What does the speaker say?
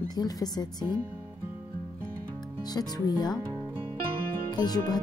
ديال الفساتين شتوية كيجيو بهاد.